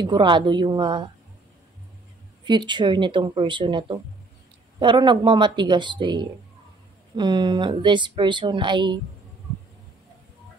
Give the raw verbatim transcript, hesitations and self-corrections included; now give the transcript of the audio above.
Sigurado yung uh, future nitong person na to. Pero nagmamatigas to eh. Mm, this person ay.